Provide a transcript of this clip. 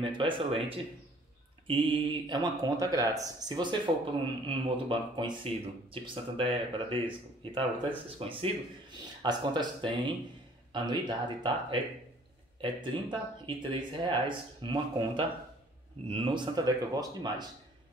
Excelente e é uma conta grátis. Se você for por um outro banco conhecido, tipo Santander, Bradesco, Itaú, todos esses conhecidos, as contas têm anuidade, tá? É R$ 33 uma conta no Santander, que eu gosto demais.